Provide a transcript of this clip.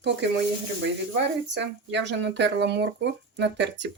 Поки мої гриби відварюються, я вже натерла моркву на терці.